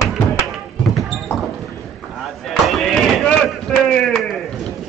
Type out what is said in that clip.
Grazie, Lele. Grazie.